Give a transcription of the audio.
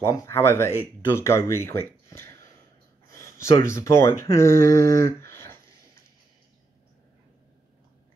One. However, it does go really quick. So does the pint.